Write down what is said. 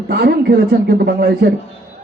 দারুণ খেলেছেন কিন্তু বাংলাদেশের।